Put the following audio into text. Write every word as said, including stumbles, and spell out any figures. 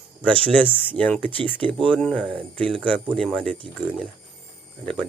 Brushless yang kecil sikit pun, uh, drill gun pun memang ada tiga ni lah. Daripada.